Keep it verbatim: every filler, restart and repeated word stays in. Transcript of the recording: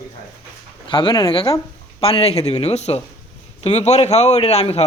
খাবে না না কাকা, পানি রেখে দিবেন, বুঝছো? তুমি পরে খাও, ওইটা আমি খাওয়া।